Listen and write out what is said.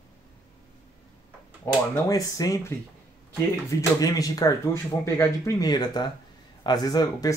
Ó, não é sempre que videogames de cartucho vão pegar de primeira, tá? Às vezes o pessoal